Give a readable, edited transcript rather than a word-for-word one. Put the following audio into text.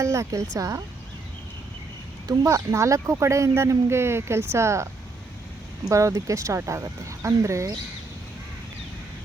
ಅಲ್ಲ ಕೆಲಸ ತುಂಬ ನಾಲ್ಕು ಕಡೆಯಿಂದ ನಿಮಗೆ ಕೆಲಸ ಬರೋದಕ್ಕೆ ಸ್ಟಾರ್ಟ್ ಆಗುತ್ತೆ. ಅಂದರೆ.